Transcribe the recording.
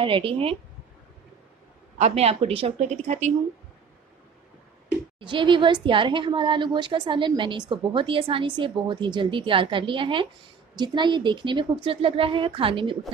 Ready है। अब मैं आपको डिश आउट करके दिखाती हूँ। जी व्यूअर्स, तैयार है हमारा आलू गोश्त का सालन। मैंने इसको बहुत ही आसानी से बहुत ही जल्दी तैयार कर लिया है। जितना ये देखने में खूबसूरत लग रहा है, खाने में उतना।